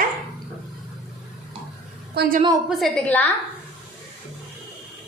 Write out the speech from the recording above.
கொஞ்சமாக உப்பு சேர்த்துக்கலாம்.